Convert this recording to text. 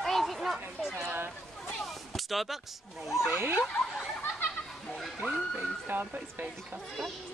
Or is it not Starbucks? Maybe. Maybe. Maybe Starbucks, maybe Costa.